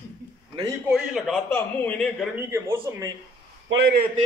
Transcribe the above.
नहीं कोई लगाता मुंह इन्हें गर्मी के मौसम में, पड़े रहते।